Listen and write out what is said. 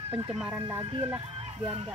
Pencemaran lagi lah, biar nggak.